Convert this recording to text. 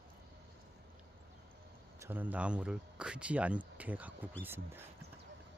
저는 나무를 크지 않게 가꾸고 있습니다.